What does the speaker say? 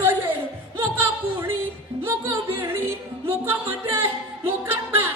Oyè mo kọ́kùnrin, mo kọ́bìnrin, mo kọ́mọdé, mo kágbà.